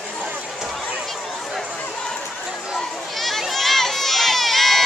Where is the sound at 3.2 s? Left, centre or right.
Centre.